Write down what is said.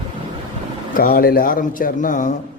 காலையில் ஆரம்பித்தார்னா.